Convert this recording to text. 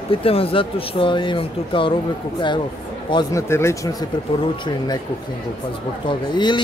Pitam vas zato što imam tu kao rubriku, evo, poznate ličnosti preporučuju neku knjigu, pa zbog toga. Ili